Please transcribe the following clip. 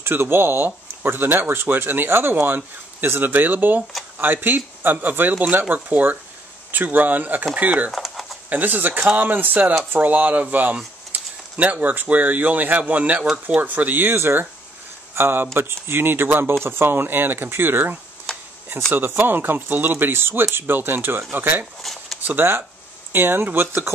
To the wall or to the network switch, and the other one is an available IP, available network port to run a computer. And this is a common setup for a lot of networks where you only have one network port for the user, but you need to run both a phone and a computer. And so the phone comes with a little bitty switch built into it, okay? So that end with the